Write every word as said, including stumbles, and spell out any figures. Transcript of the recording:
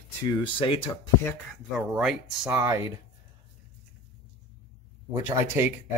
To say to pick the right side, which I take